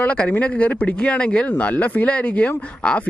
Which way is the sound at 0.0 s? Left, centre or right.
Left.